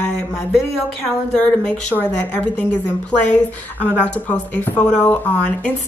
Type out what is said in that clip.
My video calendar to make sure that everything is in place. I'm about to post a photo on Instagram.